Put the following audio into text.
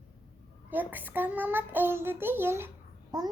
Ya kıskanmamak elde değil. Onun